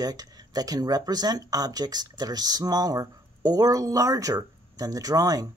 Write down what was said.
That can represent objects that are smaller or larger than the drawing.